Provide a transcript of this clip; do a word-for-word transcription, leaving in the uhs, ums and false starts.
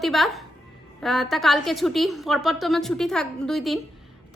তা কালকে ছুটি, পরপর তো আমার ছুটি থাক দুই দিন।